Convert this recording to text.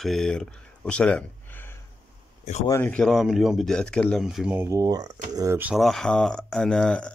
بخير وسلامة. إخواني الكرام، اليوم بدي أتكلم في موضوع، بصراحة أنا.